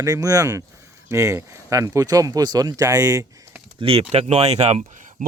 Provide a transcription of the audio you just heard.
ในเมือง นี่ท่านผู้ชมผู้สนใจ รีบจักหน่อยครับ